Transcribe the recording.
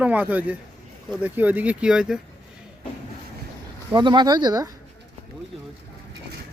মাছ হয়েছে। তো দেখি ওইদিকে কি হয়েছে। তোমার তো মাছ হয়েছে দা?